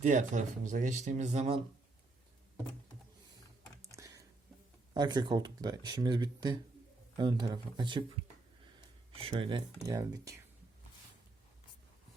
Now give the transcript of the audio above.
Diğer tarafımıza geçtiğimiz zaman arka koltukla işimiz bitti. Ön tarafı açıp şöyle geldik.